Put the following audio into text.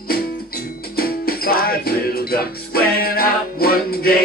Five little ducks went out one day.